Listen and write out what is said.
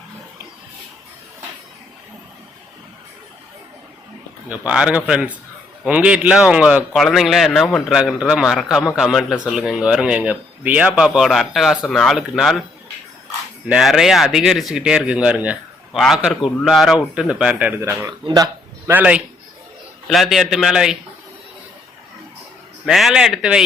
இங்கே பாருங்கள் ஃப்ரெண்ட்ஸ், உங்கள் வீட்டில் உங்கள் குழந்தைங்கள என்ன பண்ணுறாங்கன்றதை மறக்காமல் கமெண்ட்டில் சொல்லுங்கள். இங்கே வருங்க, எங்கள் தியா பாப்பாவோட அட்டகாசம் நாளுக்கு நாள் நிறைய அதிகரிச்சுக்கிட்டே இருக்குங்க. பாருங்க, வாக்கருக்கு உள்ளார விட்டு இந்த பேண்ட்டை எடுக்கிறாங்க. இந்தா மேலே வை, எல்லாத்தையும் எடுத்து மேலே வை, மேலே எடுத்து வை.